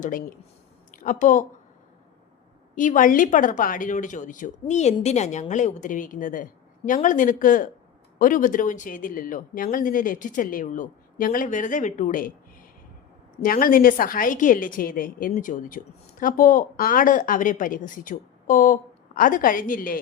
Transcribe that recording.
തുടങ്ങി. അപ്പോൾ ഈ വള്ളിപ്പടർപ്പ് ആടിനോട് ചോദിച്ചു, നീ എന്തിനാ ഞങ്ങളെ ഉപദ്രവിക്കുന്നത്? ഞങ്ങൾ നിനക്ക് ഒരു ഉപദ്രവവും ചെയ്തില്ലല്ലോ, ഞങ്ങൾ നിന്നെ രക്ഷിച്ചല്ലേ ഉള്ളൂ, ഞങ്ങളെ വെറുതെ വിട്ടൂടെ? ഞങ്ങൾ നിന്നെ സഹായിക്കുകയല്ലേ ചെയ്തേ എന്ന് ചോദിച്ചു. അപ്പോൾ ആട് അവരെ പരിഹസിച്ചു. ഓ, അത് കഴിഞ്ഞില്ലേ?